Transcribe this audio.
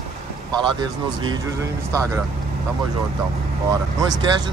Falar deles nos vídeos e no Instagram. Tamo junto, então. Bora. Não esquece de